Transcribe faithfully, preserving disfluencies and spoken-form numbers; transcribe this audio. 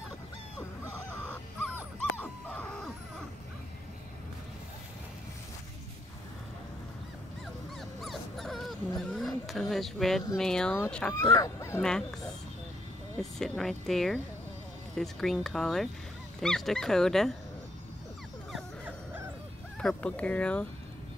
So his red male chocolate Max is sitting right there with his green collar. There's Dakota, purple girl.